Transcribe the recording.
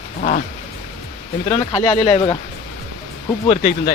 हा, तर मित्रांनो, खाली आलेलं आहे बघा, खूप वरती आहे इथून जायला.